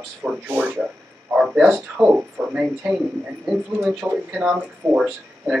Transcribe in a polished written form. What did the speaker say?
For Georgia, our best hope for maintaining an influential economic force in a